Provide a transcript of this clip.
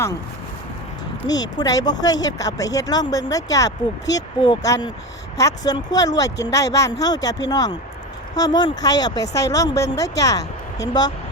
อง นี่ผู้ใดบ่เคยเฮ็ดก็เอาไปเฮ็ดลองเบิ่งเด้อจ้าปลูกพริกปลูกอันผักสวนครัวรั่วกินได้บ้านเฮาจ้าพี่น้อง ฮอร์โมนไข่เอาไปใส่ลองเบิ่งเด้อจ้าเห็นบ่